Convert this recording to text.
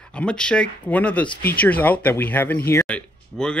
I'm gonna check one of the features out that we have in here. We're